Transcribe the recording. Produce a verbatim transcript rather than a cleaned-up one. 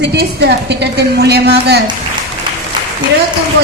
Cities திட்டத்தின் மூலியமாக இருபத்தொன்பது.